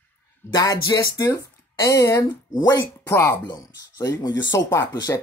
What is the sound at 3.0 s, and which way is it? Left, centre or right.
Speech, left.